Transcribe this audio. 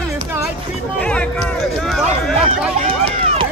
It's all right. Keep moving. Boxing, not fighting.